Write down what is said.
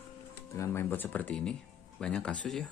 Dengan mainboard seperti ini, banyak kasus ya.